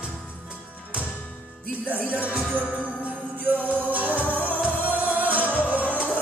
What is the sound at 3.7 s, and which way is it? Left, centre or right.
Music, right.